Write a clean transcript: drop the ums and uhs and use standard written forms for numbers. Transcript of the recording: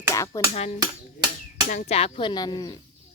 จากเพิ่นหัน หลังจากเพิ่นนั้น